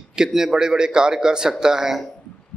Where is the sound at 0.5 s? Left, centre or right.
Centre.